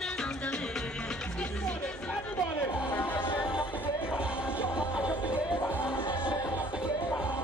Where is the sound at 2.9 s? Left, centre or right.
Left.